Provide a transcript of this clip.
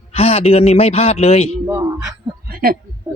5 เดือนนี่ไม่พลาดเลย บ่